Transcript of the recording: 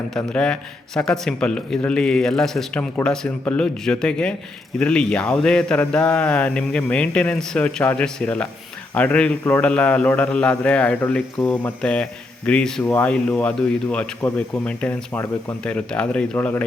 ಅಂತಂದರೆ ಸಖತ್ ಸಿಂಪಲ್ಲು. ಇದರಲ್ಲಿ ಎಲ್ಲ ಸಿಸ್ಟಮ್ ಕೂಡ ಸಿಂಪಲ್ಲು. ಜೊತೆಗೆ ಇದರಲ್ಲಿ ಯಾವುದೇ ಥರದ ನಿಮಗೆ ಮೇಂಟೆನೆನ್ಸ್ ಚಾರ್ಜಸ್ ಇರಲ್ಲ. ಹೈಡ್ರಾಲಿಕ್ ಲೋಡರಲ್ಲಾದರೆ ಹೈಡ್ರಾಲಿಕ್ಕು ಮತ್ತು ಗ್ರೀಸು, ಆಯಿಲು, ಅದು ಇದು ಹಚ್ಕೋಬೇಕು, ಮೇಂಟೆನೆನ್ಸ್ ಮಾಡಬೇಕು ಅಂತ ಇರುತ್ತೆ. ಆದರೆ ಇದರೊಳಗಡೆ.